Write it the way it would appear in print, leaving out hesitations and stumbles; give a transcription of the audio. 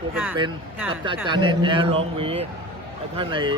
ตัวเป็นๆกับอาจารย์เณรแอร์ลองหวี ท่านใน